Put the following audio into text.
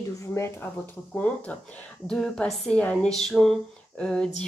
De vous mettre à votre compte, de passer à un échelon différent.